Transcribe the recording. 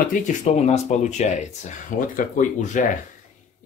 Смотрите, что у нас получается. Вот какой уже.